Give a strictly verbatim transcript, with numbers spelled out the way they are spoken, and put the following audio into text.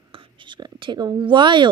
It's gonna take a while.